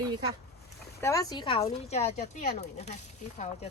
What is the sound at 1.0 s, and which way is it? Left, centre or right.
Speech, centre.